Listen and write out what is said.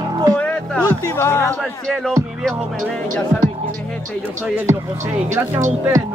Poeta. Última. Mirando al cielo, mi viejo me ve, ya sabe quién es este, yo soy Elio José. Y gracias a ustedes.